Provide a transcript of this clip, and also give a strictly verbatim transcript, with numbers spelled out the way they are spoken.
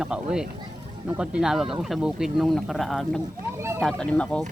Nakauwi. Nung tinawag ako sa bukid nung nakaraan, nagtatanim ako.